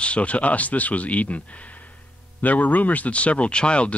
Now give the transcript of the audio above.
So to us, this was Eden. There were rumors that several child